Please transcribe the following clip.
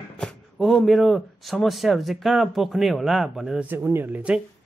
ओहो, मेरो समस्याहरू चाहिँ कहाँ पोख्ने होला भनेर चाहिँ उनीहरूले चाहिँ।